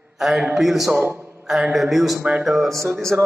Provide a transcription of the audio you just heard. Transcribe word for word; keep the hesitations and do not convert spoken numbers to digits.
And peels off and leaves matter. So these are all.